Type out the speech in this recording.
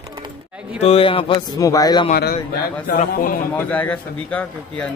तो यहाँ पर मोबाइल हमारा यहाँ पर पूरा फोन हो जाएगा सभी का, क्योंकि।